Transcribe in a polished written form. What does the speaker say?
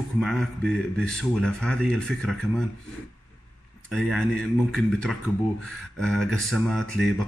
معاك بسهولة. فهذه هي الفكرة كمان، يعني ممكن بتركبوا قسمات.